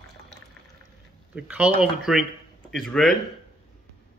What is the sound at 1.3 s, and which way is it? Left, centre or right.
Speech, centre.